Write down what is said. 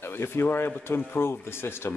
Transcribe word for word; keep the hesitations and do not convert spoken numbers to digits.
If you are able to improve the system.